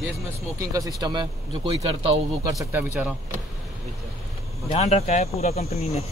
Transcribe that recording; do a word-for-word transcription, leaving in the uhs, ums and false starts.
ये इसमें स्मोकिंग का सिस्टम है, जो कोई करता हो वो कर सकता है बेचारा। ध्यान रखा है पूरा कंपनी ने।